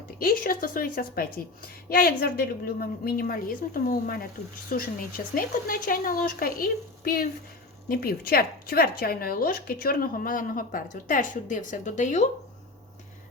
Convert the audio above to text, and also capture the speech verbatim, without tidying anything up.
І що стосується спецій, я, як завжди, люблю мінімалізм, тому у мене тут сушений часник одна чайна ложка і пів, не пів, чверть, чверть чайної ложки чорного меленого перцю. Теж сюди все додаю.